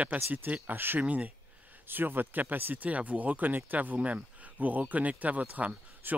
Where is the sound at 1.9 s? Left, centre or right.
Right.